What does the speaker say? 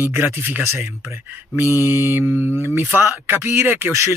Gratifica sempre, mi fa capire che ho scelto.